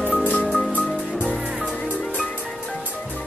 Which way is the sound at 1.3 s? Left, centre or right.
Right.